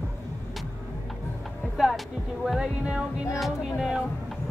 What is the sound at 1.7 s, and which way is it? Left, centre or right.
Speech, centre.